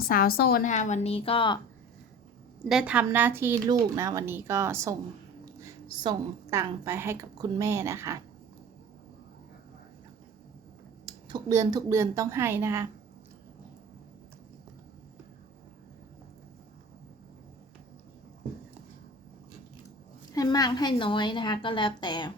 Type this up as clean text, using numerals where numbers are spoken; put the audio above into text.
สาวโซ่นะคะวันนี้ก็ได้ทำหน้าที่ลูกนะ วันนี้ก็ส่งตังไปให้กับคุณแม่นะคะ ทุกเดือนทุกเดือนต้องให้นะคะ ให้มากให้น้อยนะคะ ก็แล้วแต่